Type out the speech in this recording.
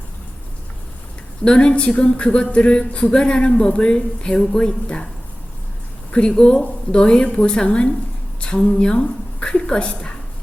너는 지금 그것들을 구별하는 법을 배우고 있다. 그리고 너의 보상은 정녕 클 것이다.